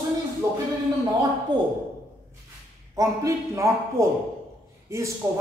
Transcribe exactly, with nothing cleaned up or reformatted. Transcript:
Is located in the North Pole. Complete North Pole is covered.